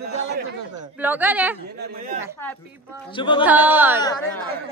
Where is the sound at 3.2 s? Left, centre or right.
Centre.